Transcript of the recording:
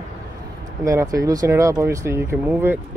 And then after you loosen it up, obviously you can move it.